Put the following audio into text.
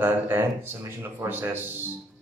And summation of forces.